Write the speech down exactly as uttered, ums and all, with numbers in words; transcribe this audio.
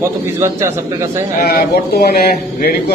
কত পিস বাচ্চা আছে আপনার কাছে? আহ, বর্তমানে রেডি।